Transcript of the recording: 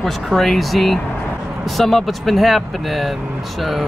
Was crazy. Some of it's been happening. So.